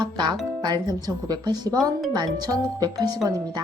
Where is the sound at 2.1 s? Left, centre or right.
Right.